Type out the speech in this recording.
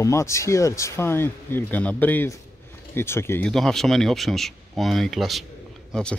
Much here, it's fine, you're gonna breathe, it's okay. You don't have so many options on A-Class, that's the